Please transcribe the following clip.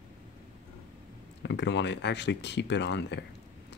I'm going to want to actually keep it on there.